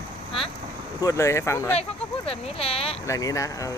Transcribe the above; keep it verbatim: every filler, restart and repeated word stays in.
ฮะ พูดเลยให้ฟังหน่อย พูดเลยเขาก็พูดแบบนี้แหละ อย่างนี้นะเออ